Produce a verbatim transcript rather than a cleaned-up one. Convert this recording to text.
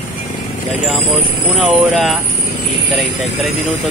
Ya llevamos una hora y treinta y tres minutos.